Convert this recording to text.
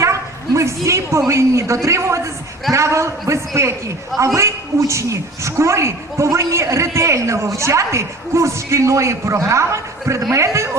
Ми всі повинні дотримуватись правил безпеки. А ви, учні в школі, повинні ретельно вивчати курс шкільної програми, предмети.